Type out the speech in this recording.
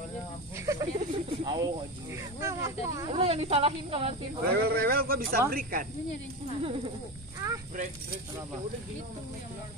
Lu yang disalahin Kak Martin. Rewel-rewel gua bisa break kan? Break, break. Udah gitu.